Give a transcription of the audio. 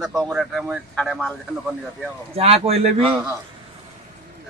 କମ ରେଟ୍ରେ ମୁଇଁ ଛାଡ଼େ ମାଲ ଯେନ୍ ନିଅତି ଆଉ। ଯାହା କହିଲେ ବି। ହଁ।